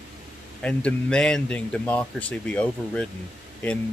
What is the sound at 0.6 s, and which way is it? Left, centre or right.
Speech, centre.